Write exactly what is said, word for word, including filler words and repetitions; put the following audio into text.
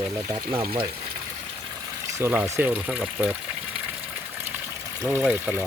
ระดับน้ำไว้ โซลาร์เซลล์เขาก็เปิด ลงไว้ตลอด